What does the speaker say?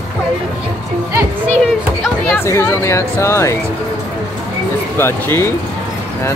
Let's see who's on the outside. Let's see who's on the outside. It's Budgie. And